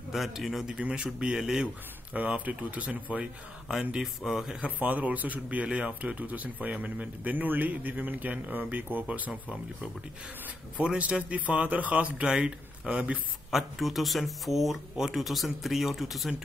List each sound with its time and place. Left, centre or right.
0.1 s speech: centre
0.7 s speech: right
2.1 s speech: right
4.0 s speech: centre
4.6 s speech: right
10.8 s speech: right
12.3 s speech: centre
13.5 s speech: centre